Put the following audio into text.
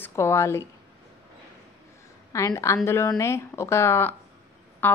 చేసుకోవాలి. అండ్ అందులోనే ఒక.